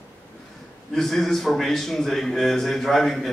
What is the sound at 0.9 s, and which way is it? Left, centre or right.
A man's voice, centre.